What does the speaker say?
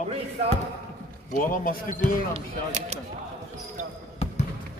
Bu adam basketbol öğrenmiş ya cidden.